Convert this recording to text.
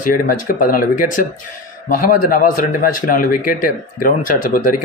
7 மேட்ச்க்கு 14 wickets. Mohammed Nawaz 2 மேட்ச்க்கு 4 wicket. Ground ஷாட்ஸை பொறுத்த வரைக்கும்.